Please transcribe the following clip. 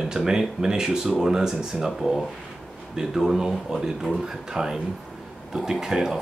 And many, many Shih Tzu owners in Singapore, they don't know or they don't have time to take care of.